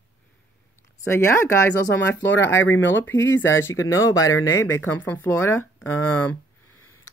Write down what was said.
So yeah, guys, those are my Florida ivory millipedes. As you can know by their name, they come from Florida.